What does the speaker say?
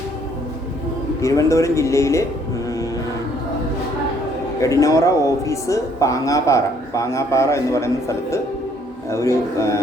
തിരുവനന്തപുരം ജില്ലയിലെ എഡിനോറ ഓഫീസ് പാങ്ങാപ്പാറ എന്ന് പറയുന്ന സ്ഥലത്ത് ഒരു